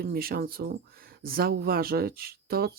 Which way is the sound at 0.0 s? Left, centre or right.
Right.